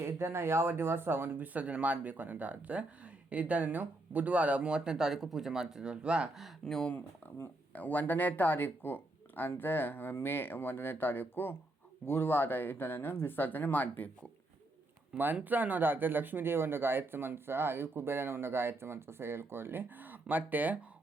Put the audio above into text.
ಇದನ್ನು ಯಾವ ದಿವಸ ಒಂದು ವಿಸರ್ಜನೆ ಮಾಡಬೇಕು ಅನ್ನೋದಾದರೆ, ಇದನ್ನು ನೀವು ಬುಧವಾರ 30ನೇ ತಾರೀಕು ಪೂಜೆ ಮಾಡ್ತಿರಲ್ವಾ, ನೀವು 1ನೇ ತಾರೀಕು ಅಂದರೆ ಮೇ 1ನೇ ತಾರೀಕು ಗುರುವಾರ ಇದನ್ನು ವಿಸರ್ಜನೆ ಮಾಡಬೇಕು. ಮಂತ್ರ ಅನ್ನೋದಾದರೆ ಲಕ್ಷ್ಮೀದೇವಿ ಒಂದು ಗಾಯತ್ರಿ ಮಂತ್ರ, ಹಾಗೆ ಕುಬೇರನ ಒಂದು ಗಾಯತ್ರಿ ಮಂತ್ರ ಸಹ ಹೇಳ್ಕೊಳ್ಳಿ. ಮತ್ತು.